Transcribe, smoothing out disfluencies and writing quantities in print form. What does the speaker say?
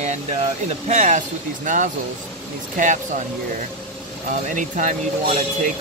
And in the past, with these nozzles, these caps on here, anytime you'd want to take